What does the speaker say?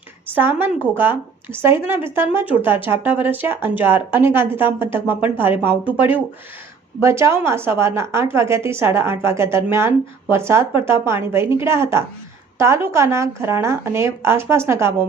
સામન ઘોઘા સહિતના વિસ્તારમાં જોરદાર ઝાપટા વરસ્યા. અંજાર અને ગાંધીધામ પંથકમાં પણ ભારે માવઠું પડ્યું. ભચાઉમાં સવારના 8 વાગ્યાથી 8:30 વાગ્યા દરમિયાન વરસાદ પડતા પાણી વહી નીકળ્યા હતા. તાલુકાના ઘરાણા અને આસપાસના ગામોમાં.